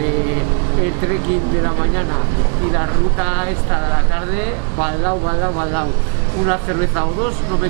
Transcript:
El trekking de la mañana y la ruta esta de la tarde, baldao, baldao, baldao. Una cerveza o dos no me